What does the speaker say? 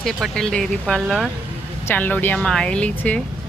છે Patel dairy parlour, ચાંદલોડિયામાં આવેલી છે.